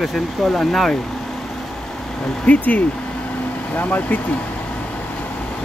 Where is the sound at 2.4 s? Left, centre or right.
Left.